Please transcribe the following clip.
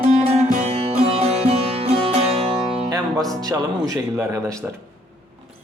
En basit çalımı bu şekilde arkadaşlar.